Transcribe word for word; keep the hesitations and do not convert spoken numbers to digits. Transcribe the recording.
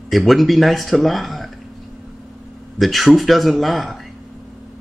It wouldn't be nice to lie. The truth doesn't lie.